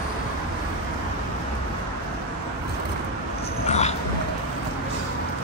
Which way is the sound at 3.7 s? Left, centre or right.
Left.